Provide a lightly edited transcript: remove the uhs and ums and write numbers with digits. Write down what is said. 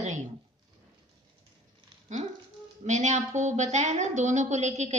रही हूँ। मैंने आपको बताया ना दोनों को लेके।